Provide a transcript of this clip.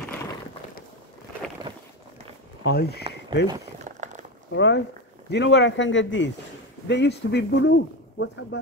Ay, hey. All right. Do you know where I can get these? They used to be blue. What happened?